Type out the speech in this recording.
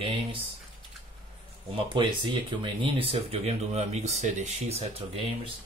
Games. Uma poesia que o Menino e seu Videogame do meu amigo CDX Retro Gamers.